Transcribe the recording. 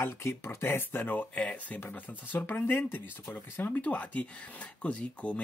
Che protestano è sempre abbastanza sorprendente, visto quello che siamo abituati, così come.